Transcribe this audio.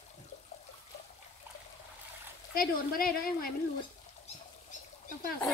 ใส่โดนบ่ได้ดอก ไอ้หอยมันหลุด ต้องฟ้าวใส่